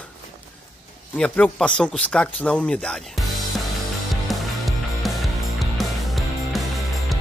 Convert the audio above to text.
Minha preocupação com os cactos na umidade.